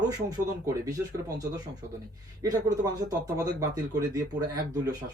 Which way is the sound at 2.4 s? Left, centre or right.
Centre.